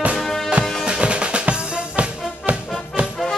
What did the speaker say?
(no speech)